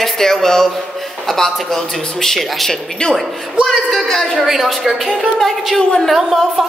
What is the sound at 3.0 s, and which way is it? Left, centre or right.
Speech, centre.